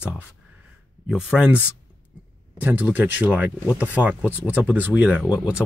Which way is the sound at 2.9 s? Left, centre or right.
Right.